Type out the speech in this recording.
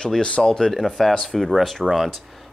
Assaulted in a fast food restaurant.